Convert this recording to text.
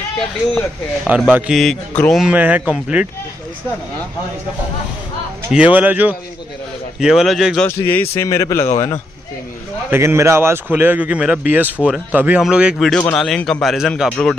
और बाकी क्रोम में है कंप्लीट। ये वाला जो एग्जॉस्ट है यही सेम मेरे पे लगा हुआ है ना, लेकिन मेरा आवाज़ खुलेगा क्योंकि मेरा BS4 है। तो अभी हम लोग एक वीडियो बना लेंगे कंपैरिजन का, आप लोगों को।